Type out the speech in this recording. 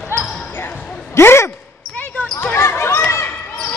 Get him! There you go, Jordan.